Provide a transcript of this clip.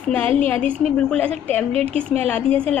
Smell नहीं आती इसमें, बिल्कुल ऐसा टैबलेट की स्मेल आती है, जैसे।